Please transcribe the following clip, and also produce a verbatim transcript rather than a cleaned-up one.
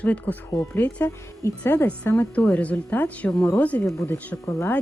Швидко схоплюється, і це дасть саме той результат, що в морозиві будуть шоколадні.